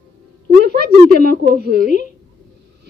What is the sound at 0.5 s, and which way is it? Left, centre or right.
A child's voice, right.